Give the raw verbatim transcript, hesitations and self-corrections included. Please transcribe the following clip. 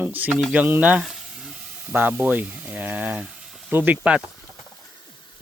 Sinigang na baboy. Ayan. Tubig pat.